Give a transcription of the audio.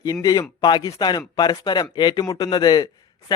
ഇന്ത്യയും പാകിസ്ഥാനും പരസ്പരം ഏറ്റുമുട്ടുന്നത്.